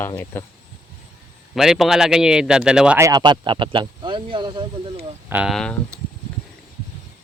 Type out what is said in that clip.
Ito. Bali pang alaga niyo ay dadalawa, ay apat, apat lang. Ay, miya, nasa pang dalawa. Ah.